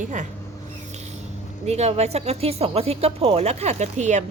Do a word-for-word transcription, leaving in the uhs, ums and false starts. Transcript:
ค่ะ นี่ก็ไว้สักอาทิตย์สองอาทิตย์ก็โผล่แล้วค่ะกระเทียม